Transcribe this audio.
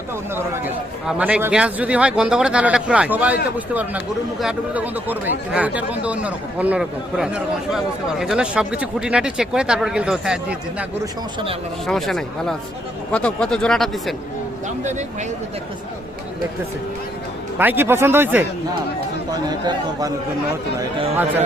অন্য ধরনের গ্যাস। মানে গ্যাস যদি হয়, গন্ধ করে, তাহলে ওটা ক্রয়। সবাই এটা বুঝতে পারবে না, গরুর মুখে হাঁটু তো গন্ধ করবেই, কিন্তু ওইটার গন্ধ অন্যরকম। অন্যরকম পুরো। অন্যরকম, সবাই বুঝতে পারবে। এই জন্য সবকিছু খুঁটিনাটি চেক করে তারপর কিন্তু হচ্ছে। হ্যাঁ, জি জি, না, গরুর সমস্যা নেই, আল্লাহর রহমতে। সমস্যা নাই, ভালো আছে। কত কত জোড়াটা দিচ্ছেন? দাম দেয় নেই ভাই, দেখতেছি তো। দেখতেছে। ভাই, কি পছন্দ হয়েছে? না, পছন্দ হয় না, এটা কোরবানির জন্য হতো না এটা। আচ্ছা।